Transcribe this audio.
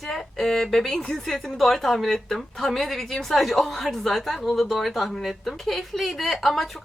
Bebeğin cinsiyetini doğru tahmin ettim. Tahmin edebileceğim sadece o vardı zaten. Onu da doğru tahmin ettim. Keyifliydi ama çok